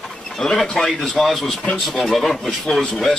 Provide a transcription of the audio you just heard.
Now, the River Clyde is Glasgow's principal river, which flows west.